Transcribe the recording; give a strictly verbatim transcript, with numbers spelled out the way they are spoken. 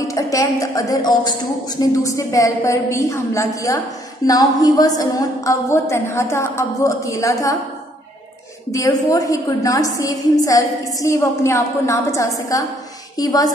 It attacked the other ox too. उसने दूसरे बैल पर भी हमला किया। Now he was alone. अब वो तन्हा था, अब वो अकेला था। Therefore he could not save himself. इसलिए वो अपने आप को ना बचा सका। He was.